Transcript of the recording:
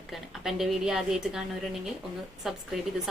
അപ്പം എന്റെ വീഡിയോ ആദ്യമായിട്ട് കാണുന്നവരുണ്ടെങ്കിൽ ഒന്ന് സബ്സ്ക്രൈബ് ചെയ്ത്.